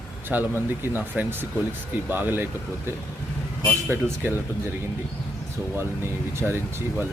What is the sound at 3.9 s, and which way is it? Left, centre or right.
Speech, right.